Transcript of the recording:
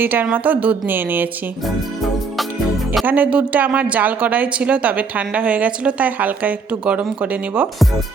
Litre মতো দুধ নিয়ে নিয়েছি। এখানে দুধটা আমার জাল করাই ছিল, তবে ঠান্ডা হয়ে গেছিলো, তাই হালকা একটু গরম করে নিব।